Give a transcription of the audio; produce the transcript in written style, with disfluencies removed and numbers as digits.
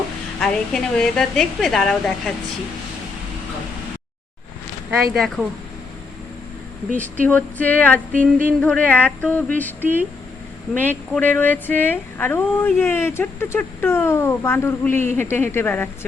আর এখানে ওয়েদার দেখবে, দাঁড়াও দেখাচ্ছি। এই দেখো বৃষ্টি হচ্ছে, আজ 3 দিন ধরে এত বৃষ্টি, মেঘ করে রয়েছে। আর ওই যে ছোট্ট ছোট্ট বাঁদরগুলি হেঁটে হেঁটে বেড়াচ্ছে।